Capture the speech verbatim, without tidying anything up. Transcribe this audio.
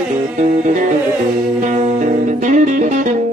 (no speech)